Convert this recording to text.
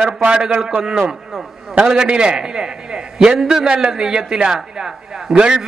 ഏർപ്പാടുകൾക്കൊന്നും ഞങ്ങൾ കണ്ടില്ലേ, എന്ത് നല്ല നിയ്യത്തിലാ ഗൾഫ്.